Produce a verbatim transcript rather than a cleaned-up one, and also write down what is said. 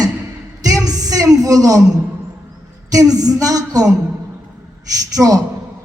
Тим символом, тим знаком, що